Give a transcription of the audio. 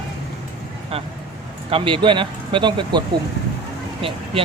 อ่ะ กำเบรกด้วยนะ ไม่ต้องไปกดปุ่ม เนี่ยเพียง